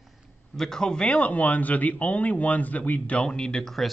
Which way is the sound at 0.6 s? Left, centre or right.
Centre.